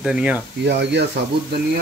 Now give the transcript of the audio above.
धनिया। ये आ गया साबुत धनिया।